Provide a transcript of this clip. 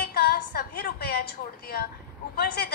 का सभी रुपया छोड़ दिया। ऊपर से।